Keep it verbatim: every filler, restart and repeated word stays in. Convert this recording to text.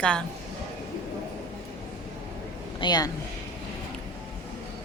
Ayan.